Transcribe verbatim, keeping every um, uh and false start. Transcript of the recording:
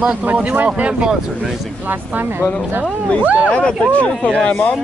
But they went there Amazing. Last time and Please, can I have a picture for my mom?